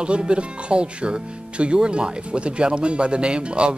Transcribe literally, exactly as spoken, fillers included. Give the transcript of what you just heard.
A little bit of culture to your life with a gentleman by the name of